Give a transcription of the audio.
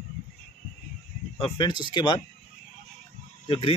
और फ्रेंड्स उसके बाद जो ग्रीन।